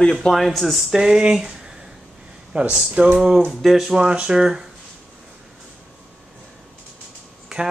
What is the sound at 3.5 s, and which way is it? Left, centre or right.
Speech, centre.